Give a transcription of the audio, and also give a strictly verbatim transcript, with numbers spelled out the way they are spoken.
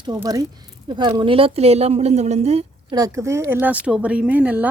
Strawberry பாருங்க, நிலத்துல எல்லாம் விழுந்து விழுந்து கிடக்குது. எல்லா ஸ்ட்ராபெரியுமே நல்லா.